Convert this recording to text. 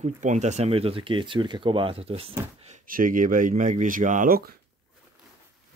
Úgy pont eszembe jutott, hogy két szürke kabátot összességében így megvizsgálok.